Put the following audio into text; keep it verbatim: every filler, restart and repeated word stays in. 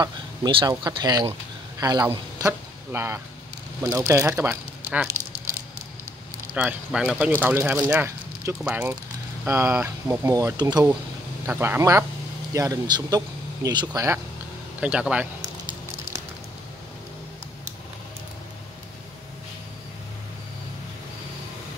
Miễn sao khách hàng hài lòng, thích là mình ok hết các bạn ha. Rồi, bạn nào có nhu cầu liên hệ mình nha. Chúc các bạn à, một mùa trung thu thật là ấm áp, gia đình sung túc, nhiều sức khỏe. Thân chào các bạn.